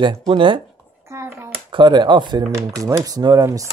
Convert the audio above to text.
Bu ne? Kare. Kare. Aferin benim kızıma. Hepsini öğrenmişsin.